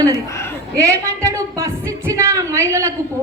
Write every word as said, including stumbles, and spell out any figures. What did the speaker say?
ఏమంటాడు? బస్ ఇచ్చిన మహిళలకు.